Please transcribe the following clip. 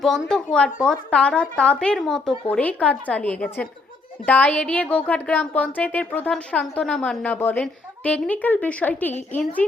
বন্ধ হওয়ার পর তারা তাদের মতো করেই কাজ চালিয়ে গেছেন। দায় এড়িয়ে গোঘাট গ্রাম পঞ্চায়েতের প্রধান সান্ত্বনা মান্না বলেন, টেকনিক্যাল বিষয়টি।